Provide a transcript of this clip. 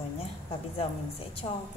Nhé. Và bây giờ mình sẽ cho.